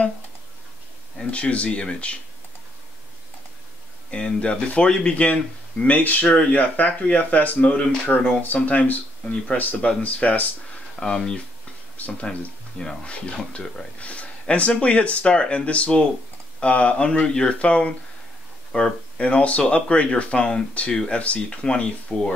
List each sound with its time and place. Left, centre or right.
1.2 s speech: left
4.1 s speech: centre
11.0 s speech: centre